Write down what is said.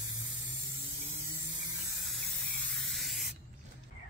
(no speech)